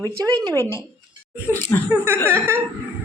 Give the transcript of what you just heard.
പിന്നെ.